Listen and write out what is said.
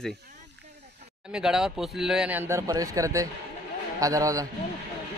आम्ही गडावर पोहोचलेलो आहे आणि अंदर प्रवेश करत आहे. हा दरवाजा.